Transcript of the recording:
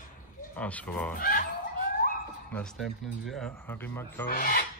A schowała się. Następny z Harry Macau.